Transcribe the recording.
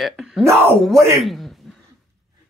No! What are you...